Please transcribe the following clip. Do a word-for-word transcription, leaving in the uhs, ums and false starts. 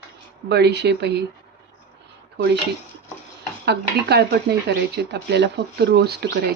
बडीशेपही थोडीशी, अगदी काळपट नाही करायचे आपल्याला, फक्त रोस्ट करायचे.